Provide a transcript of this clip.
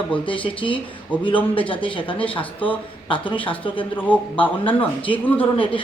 বলতে এসেছি অবিলম্বে যাতে সেখানে প্রাথমিক স্বাস্থ্যকেন্দ্র হোক বা অন্যান্য যে কোনো ধরনের একটি।